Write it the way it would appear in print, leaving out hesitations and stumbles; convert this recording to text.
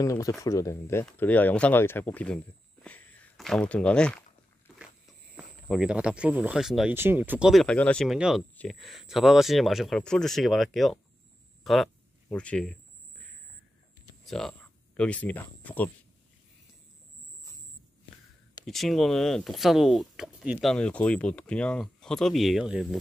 있는 곳에 풀어줘야 되는데, 그래야 영상각이 잘 뽑히던데. 아무튼 간에 여기다가 다 풀어주도록 하겠습니다. 이 친구 두꺼비를 발견하시면요, 이제 잡아가시지 마시고 바로 풀어주시기 바랄게요. 가라. 옳지. 자, 여기 있습니다. 두꺼비. 이 친구는 독사도 일단은 거의 뭐 그냥 허접이에요. 예, 뭐.